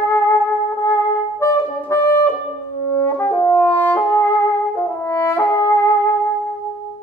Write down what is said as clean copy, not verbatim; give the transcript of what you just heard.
(no speech)